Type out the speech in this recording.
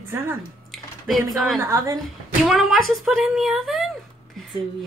Done. They're gonna go in the oven. You want to watch us put it in the oven? Do.